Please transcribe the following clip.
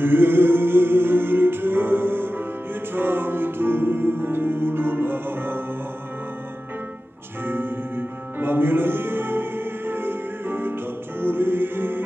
Eritreritra mitolona tsy mamela hita tory.